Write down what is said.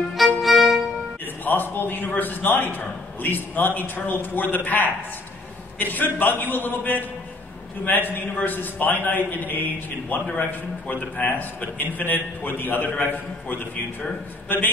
It's possible the universe is not eternal, at least not eternal toward the past. It should bug you a little bit to imagine the universe is finite in age in one direction toward the past, but infinite toward the other direction, toward the future. But maybe